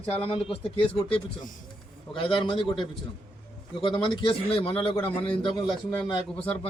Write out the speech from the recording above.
చాలా మందికి వస్తే కేసు కొట్టేపించినాం, ఒక 5-6 మంది కొట్టేపించినాం. ఇంకా కొంతమంది కేసులు ఉన్నాయి మనలో కూడా. మన ఇంతకుముందు లక్ష్మీనారాయణ నాయక్ ఉప సర్పంచ్.